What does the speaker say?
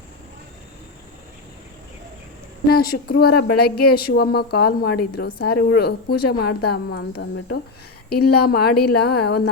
ಇನ್ನು ಶುಕ್ರವಾರ ಬೆಳಗ್ಗೆ ಶಿವಮ್ಮ ಕಾಲ್ ಮಾಡಿದರು, ಸಾರಿ ಪೂಜೆ ಮಾಡ್ದ ಅಮ್ಮ ಅಂತ ಅಂದ್ಬಿಟ್ಟು. ಇಲ್ಲ ಮಾಡಿಲ್ಲ, ಒಂದು.